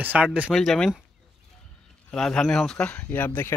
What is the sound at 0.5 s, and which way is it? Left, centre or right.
Speech, centre.